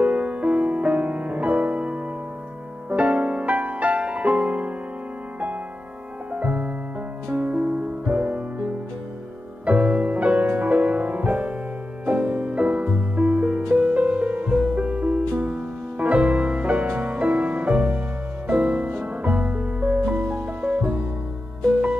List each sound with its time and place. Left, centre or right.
0.0 s music: right
6.3 s music: right
9.7 s music: right